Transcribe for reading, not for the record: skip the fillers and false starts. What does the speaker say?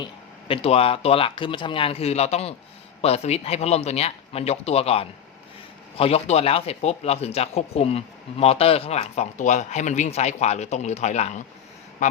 เป็นตัวหลักคือมันทำงานคือเราต้องเปิดสวิตช์ให้พัดลมตัวเนี้ยมันยกตัวก่อน พอยกตัวแล้วเสร็จปุ๊บเราถึงจะควบคุมมอเตอร์ข้างหลัง2ตัวให้มันวิ่งซ้ายขวาหรือตรงหรือถอยหลัง